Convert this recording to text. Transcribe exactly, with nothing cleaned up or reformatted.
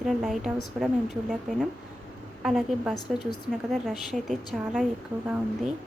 Light house కూడా మేము చూడలేకపోయినాం. అలాగే బస్సులో చూస్తున్నా కదా, రష్ అయితే చాలా ఎక్కువగా ఉంది.